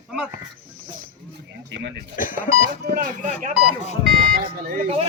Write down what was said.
ಟೀಮಲ್ಲಿ.